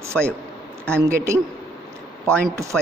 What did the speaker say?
5. I am getting 0.5.